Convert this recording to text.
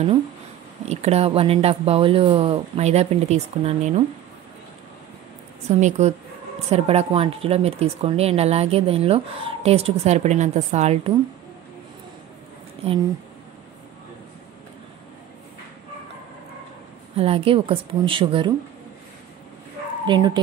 ఇక్కడ 1.5 బౌల్ మైదా పిండి తీసుకున్నాను నేను. సో మీకు సరిపడా క్వాంటిటీలో మీరు తీసుకోండి. అండ్ అలాగే దీనిలో టేస్ట్కు సరిపడినంత సాల్టు అండ్ అలాగే ఒక స్పూన్ షుగరు, 2.